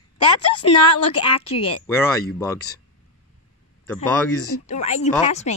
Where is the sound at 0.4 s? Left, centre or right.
Left.